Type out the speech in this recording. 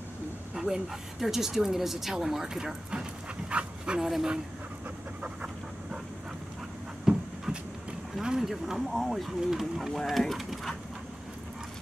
When they're just doing it as a telemarketer. You know what I mean? And I'm indifferent. I'm always moving away.